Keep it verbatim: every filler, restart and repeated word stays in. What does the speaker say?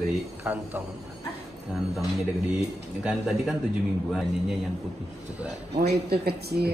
Kantong. Kantongnya udah gede. Ini kan tadi kan tujuh mingguan, ininya yang putih coba. Oh, itu kecil.